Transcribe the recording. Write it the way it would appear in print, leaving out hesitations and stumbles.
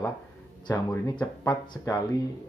Jamur ini cepat sekali.